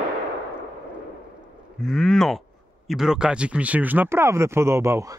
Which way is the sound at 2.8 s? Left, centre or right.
Centre.